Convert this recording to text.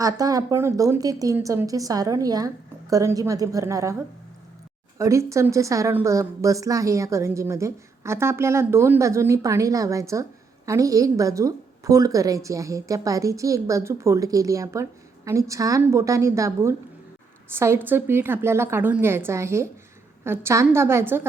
आता आपण 2 ते 3 चमचे सारण या करंजीमध्ये भरणार आहोत. 2.5 चमचे सारण बसलं आहे या करंजीमध्ये. आता आपल्याला दोन बाजूंनी पाणी लावायचं आणि एक बाजू फोल्ड करायची आहे. त्या पारीची एक बाजू फोल्ड केली आपण आणि छान बोटाने दाबून साईडचं पीठ आपल्याला काढून घ्यायचं आहे. छान दाबायचं.